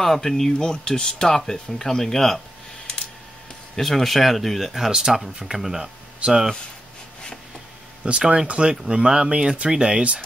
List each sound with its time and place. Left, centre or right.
0.0 s speech: centre
3.7 s speech: centre
6.2 s speech: right
8.0 s speech: right
8.8 s speech: centre